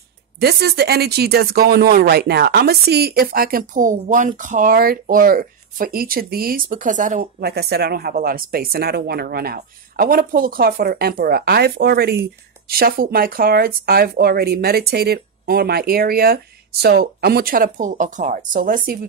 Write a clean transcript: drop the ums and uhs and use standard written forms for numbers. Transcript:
This is the energy that's going on right now. I'm going to see if I can pull one card or for each of these, because I don't, like I said, I don't have a lot of space and I don't want to run out. I want to pull a card for the Emperor. I've already shuffled my cards. I've already meditated on my area. So I'm going to try to pull a card. So let's see if we